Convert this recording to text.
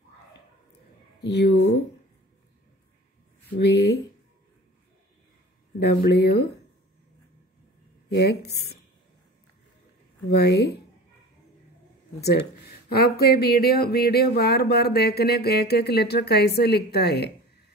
U V W X Y Z। आपको ये video बार बार देखने, एक एक लेटर कैसे लिखता है।